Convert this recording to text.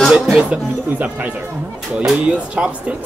With appetizer. So you use chopsticks.